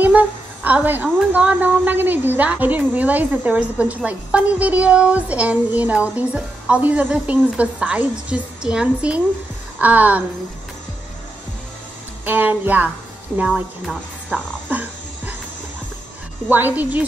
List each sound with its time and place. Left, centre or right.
0.0 s a sound: centre
1.3 s a woman's voice: centre
12.3 s speech: right
14.3 s a woman's voice: centre
14.7 s music: centre
16.4 s speech: right